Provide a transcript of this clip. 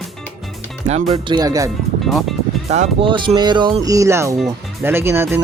Number 3 agad, no? Tapos merong ilaw. Lalagyan natin.